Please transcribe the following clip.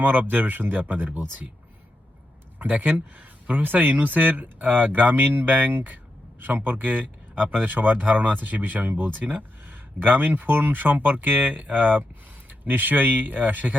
আমার অবজারভেশন দিয়ে আপনাদের বলছি। দেখেন, প্রফেসর ইউনূসের গ্রামীণ ব্যাংক সম্পর্কে আপনাদের সবার ধারণা আছে, সে বিষয়ে আমি বলছি না। গ্রামীণ ফোন সম্পর্কে নিশ্চয়ই শেখ